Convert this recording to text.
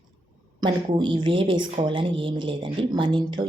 మనకు ఇవే వేసుకోవాలని ఏమీ లేదండి. మన ఇంట్లో.